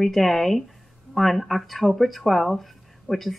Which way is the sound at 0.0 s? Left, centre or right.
Centre.